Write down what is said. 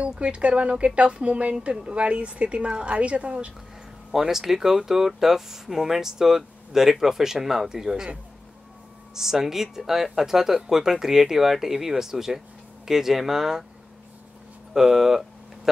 Quit કરવાનો કે tough moment વાળી સ્થિતિમાં આવી જતા હો છો? ઓનેસ્ટલી કહું તો ટફ મુમેન્ટ્સ તો દરેક પ્રોફેશનમાં આવતી જ હોય છે. સંગીત અથવા તો કોઈ પણ ક્રિએટિવ આર્ટ એવી વસ્તુ છે કે જેમાં